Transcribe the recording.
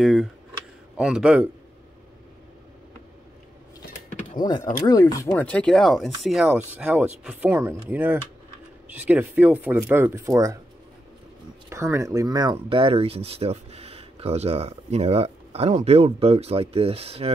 Do on the boat. I really just want to take it out and see how it's performing, you know, just get a feel for the boat before I permanently mount batteries and stuff, because you know, I don't build boats like this.